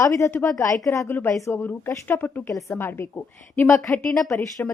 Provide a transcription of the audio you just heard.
ಕಲಾವಿದ ಅಥವಾ ಗಾಯಕರಾಗಲು ಬಯಸುವವರು ಕಷ್ಟಪಟ್ಟು ಕೆಲಸ ಮಾಡಬೇಕು. ನಿಮ್ಮ ಕಠಿಣ ಪರಿಶ್ರಮ.